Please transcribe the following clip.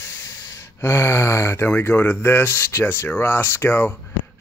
Then we go to this, Jesse Roscoe.